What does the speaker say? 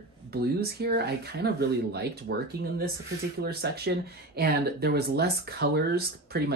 Blues here. I kind of really liked working in this particular section, and there was less colors pretty much.